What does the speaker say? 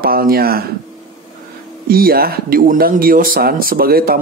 Kapalnya. Ia diundang Gyosan sebagai tamu.